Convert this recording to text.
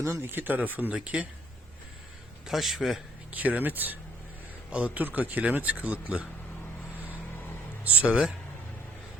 İki tarafındaki taş ve kiremit, alaturka kiremit kılıklı söve.